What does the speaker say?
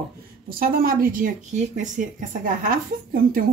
Vou só dar uma abridinha aqui com essa garrafa, que eu não tenho.